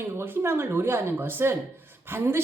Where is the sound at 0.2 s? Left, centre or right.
Right.